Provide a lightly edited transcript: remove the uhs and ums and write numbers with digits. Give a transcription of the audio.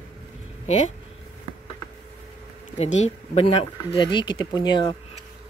Ya. Jadi benang, jadi kita punya.